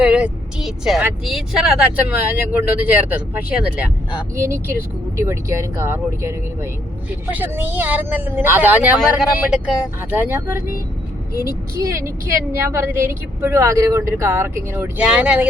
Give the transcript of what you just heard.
Teacher. ആ teacher അത് അച്ഛൻ ഞാൻ കൊണ്ടുവന്ന് ചേർത്തത്. പക്ഷെ അതല്ല, എനിക്കൊരു സ്കൂട്ടി പഠിക്കാനും കാർ ഓടിക്കാനും ഒക്കെ ഭയങ്കര പക്ഷെ നീ ആയിരുന്നല്ലോ, നിനക്ക് അതാ ഞാൻ ഭയങ്കര പറഞ്ഞേ. മിടുക്ക്. അതാ ഞാൻ പറഞ്ഞേ, എനിക്ക് ഞാൻ പറഞ്ഞില്ലേ, എനിക്കിപ്പോഴും ആഗ്രഹമുണ്ട് ഒരു കാറൊക്കെ ഇങ്ങനെ ഓടിച്ചു. ഞാനാണെങ്കിൽ.